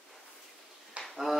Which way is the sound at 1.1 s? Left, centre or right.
Centre.